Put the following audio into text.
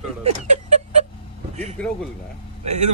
ನೀರು ಪಿರೋಗುಲ್ನ. ಇದು.